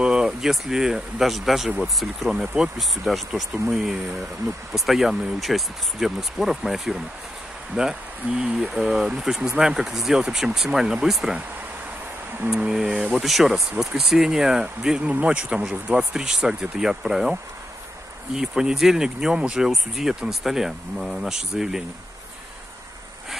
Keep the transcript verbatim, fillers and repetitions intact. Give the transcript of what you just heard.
Если даже, даже вот с электронной подписью, даже то, что мы, ну, постоянные участники судебных споров, моя фирма, да, и, э, ну, то есть мы знаем, как это сделать вообще максимально быстро. И вот еще раз, в воскресенье, ну, ночью там уже в двадцать три часа где-то я отправил, и в понедельник днем уже у судьи это на столе, наше заявление.